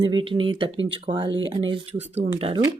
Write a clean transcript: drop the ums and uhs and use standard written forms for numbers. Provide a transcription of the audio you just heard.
వీటిని తప్పించుకోవాలి అనేది చూస్తూ ఉంటారు.